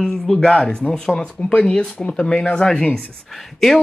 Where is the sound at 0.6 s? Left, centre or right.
Left.